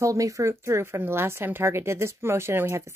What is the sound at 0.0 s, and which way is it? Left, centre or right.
Speech, right.